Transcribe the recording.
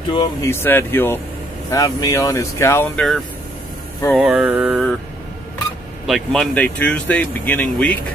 To him, he said he'll have me on his calendar for like Monday, Tuesday, beginning week.